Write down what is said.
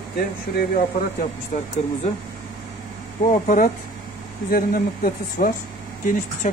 Şuraya bir aparat yapmışlar kırmızı. Bu aparat üzerinde mıknatıs var. Geniş bıçak.